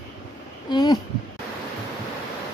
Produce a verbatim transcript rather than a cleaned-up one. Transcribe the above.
উম।